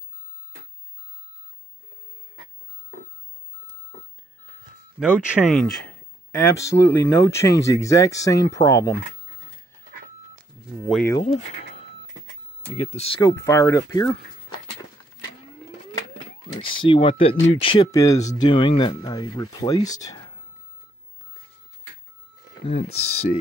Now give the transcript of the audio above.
No change. Absolutely no change. The exact same problem. Well, you get the scope fired up here. Let's see what that new chip is doing that I replaced. Let's see.